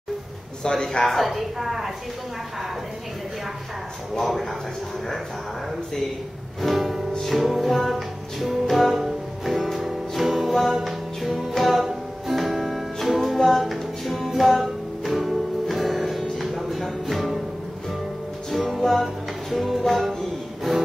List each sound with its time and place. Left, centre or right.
0.7 s speech: centre
1.0 s a woman's voice: centre
4.1 s a woman's voice: centre
6.6 s a woman's voice: centre
7.2 s music: centre
18.5 s music: centre